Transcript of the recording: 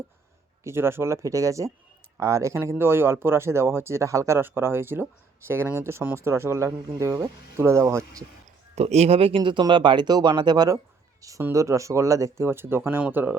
কিছু রসগোল্লা ফেটে গেছে। আর এখানে কিন্তু ওই অল্প রসে দেওয়া হচ্ছে, যেটা হালকা রস করা হয়েছিল সেখানে কিন্তু সমস্ত রসগোল্লা কিন্তু এভাবে তুলে দেওয়া হচ্ছে। তো এইভাবে কিন্তু তোমরা বাড়িতেও বানাতে পারো সুন্দর রসগোল্লা। দেখতে পাচ্ছ দোকানের মতো।